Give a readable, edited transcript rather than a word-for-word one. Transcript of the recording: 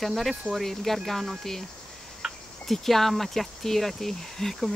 Andare fuori, il Gargano ti chiama, ti attira, come